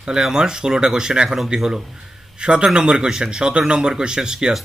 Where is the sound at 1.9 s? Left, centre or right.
Right.